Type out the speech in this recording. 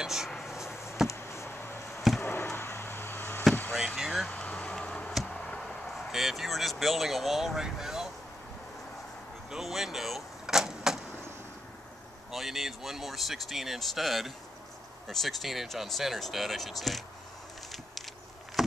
Right here. Okay, if you were just building a wall right now with no window, all you need is one more 16-inch stud, or 16-inch on center stud, I should say.